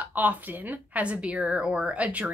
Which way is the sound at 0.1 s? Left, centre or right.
Right.